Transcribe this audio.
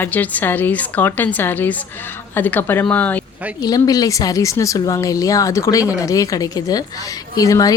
Georgette saris, cotton saris, அதுக்கப்புறமா இளம்பிள்ளை சாரீஸ்னு சொல்லுவாங்க இல்லையா, அது கூட இங்கே நிறைய கிடைக்கிது. இது மாதிரி.